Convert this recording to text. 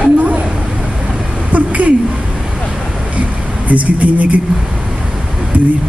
¿No? ¿Por qué? Es que tiene que pedir.